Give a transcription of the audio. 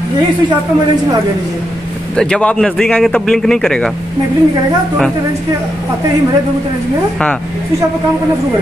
यही स्विच आपका रेंज में आ गया लीजिए। तो जब आप नज़दीक आएंगे तब ब्लिंक नहीं करेगा? नहीं, ब्लिंक नहीं करेगा। 2 मीटर रेंज के आते ही मेरे 2 मीटर रेंज में स्विच आपका काम करना शुरू कर।